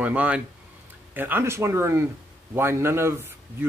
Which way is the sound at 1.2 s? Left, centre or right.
Right.